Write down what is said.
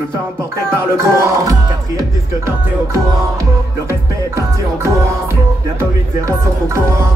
Me fais emporter par le courant. Quatrième disque d'or, t'es au courant. Le respect est parti en courant. Bientôt 8-0 sur mon courant.